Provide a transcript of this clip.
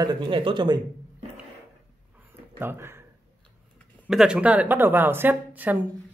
Được những ngày tốt cho mình. Đó. Bây giờ chúng ta lại bắt đầu vào xét xem.